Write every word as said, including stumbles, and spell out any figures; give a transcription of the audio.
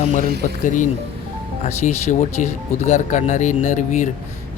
मरण पत्करीन असे शेवटचे उद्गार काढणारे नरवीर.